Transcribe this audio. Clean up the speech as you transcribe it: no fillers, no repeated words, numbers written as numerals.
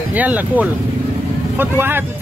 يلا كل. حط واحد.